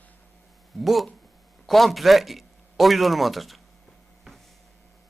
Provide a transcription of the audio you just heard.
Bu komple uydurmadır.